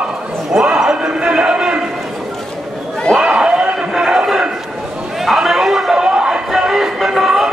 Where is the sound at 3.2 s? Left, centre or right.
Centre.